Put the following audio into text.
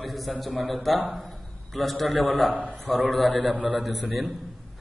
संच मान्यता क्लस्टर लेवलला फॉरवर्ड झालेले आपल्याला दिसून येईल.